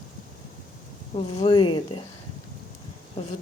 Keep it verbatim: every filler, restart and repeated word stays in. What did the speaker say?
Видих.